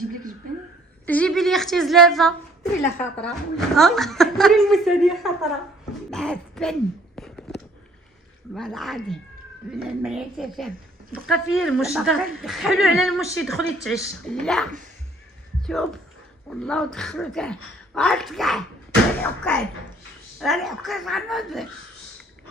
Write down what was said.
نجيب لك جبانه. جيبي لي أختي زلافه. ديري لها خاطره. ديري المساديه خاطره. معفن والعادي من المريض. بقى فيا المش، حلو على المش يدخل يتعشى. لا شوف والله دخلته غتقع العكاز، العكاز غنوض.